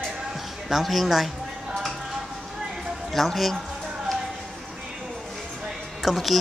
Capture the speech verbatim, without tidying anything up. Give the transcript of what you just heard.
ร้องเพลงหน่อย ร้องเพลง ก็เมื่อกี้